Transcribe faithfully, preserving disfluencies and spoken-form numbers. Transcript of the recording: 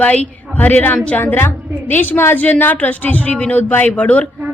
ભાઈ હરિરામ ચાંદ્રા, દેશ મહાજનના ટ્રસ્ટી શ્રી વિનોદભાઈ વડોર.